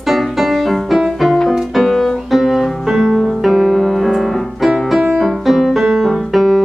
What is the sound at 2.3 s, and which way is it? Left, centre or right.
Music, centre.